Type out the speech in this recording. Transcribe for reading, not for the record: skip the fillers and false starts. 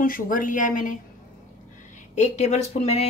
Sugar लिया है मैंने, 1 टेबल स्पून मैंने।